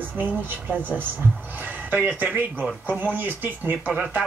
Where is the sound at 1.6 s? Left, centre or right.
Right.